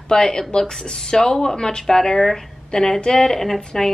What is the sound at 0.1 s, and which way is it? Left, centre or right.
A woman's voice, centre.